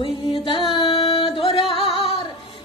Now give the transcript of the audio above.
Pueda adorar.